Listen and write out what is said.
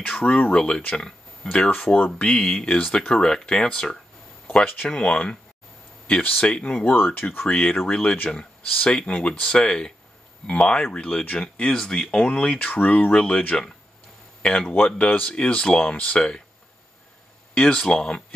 True religion. Therefore, B is the correct answer. Question 1. If Satan were to create a religion, Satan would say, "My religion is the only true religion." And what does Islam say? Islam